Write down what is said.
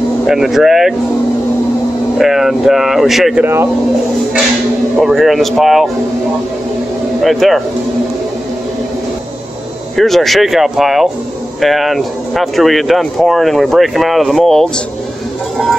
And the drag, and we shake it out over here in this pile right there. Here's our shakeout pile, and after we get done pouring and we break them out of the molds,